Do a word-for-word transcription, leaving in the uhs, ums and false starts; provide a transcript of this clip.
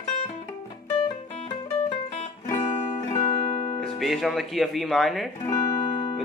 It's based on the key of E minor.